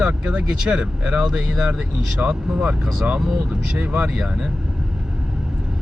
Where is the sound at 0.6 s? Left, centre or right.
Right.